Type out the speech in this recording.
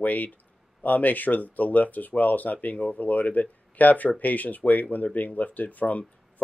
Weight, make sure that the lift as well is not being overloaded, but capture a patient's weight when they're being lifted from